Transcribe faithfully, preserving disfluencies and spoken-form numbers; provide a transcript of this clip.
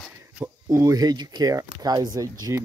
O rei de Kaiser de.